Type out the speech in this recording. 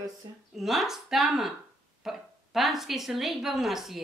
У нас там панська селитьба у нас є.